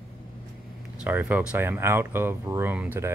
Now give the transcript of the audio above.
Sorry folks, I am out of room today.